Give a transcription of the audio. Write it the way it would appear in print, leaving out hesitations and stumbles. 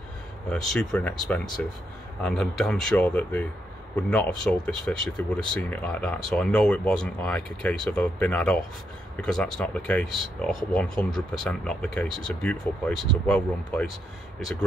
Super inexpensive, and I'm damn sure that they would not have sold this fish if they would have seen it like that. So I know it wasn't like a case of I've been had off, because that's not the case. 100% not the case. It's a beautiful place, it's a well-run place, it's a great